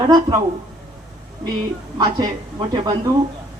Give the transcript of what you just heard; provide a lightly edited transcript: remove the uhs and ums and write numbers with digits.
लढत राहू. मी माझे मोठे बंधू.